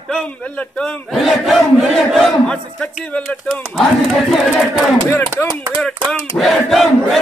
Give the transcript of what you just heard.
வெல்லட்டும் வெல்லட்டும் வெல்லட்டும். மார்க்சிஸ்ட் கட்சி வெல்லட்டும். மார்க்சிஸ்ட் கட்சி வெல்லட்டும். உயரட்டும் உயரட்டும் உயரட்டும்.